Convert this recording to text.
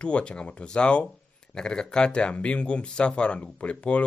changamoto zao, na katika kata ya Mbingu msafara wa ndugu Polepole.